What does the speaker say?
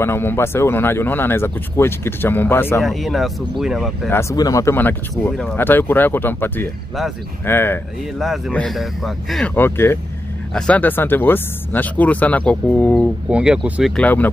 Na Mombasa, wewe unaonaje? Unaona anaweza kuchukua hichi kiti cha Mombasa ama? Hii na asubuhi na mapema. Asubuhi na mapema nakichukua. Asubuhi na mapema. Hata hiyo kura yako utampatia? Lazima. Hii lazima ende kwake. Okay. Asante, asante boss. Nashukuru sana kwa kuongea kuhusu hii club na.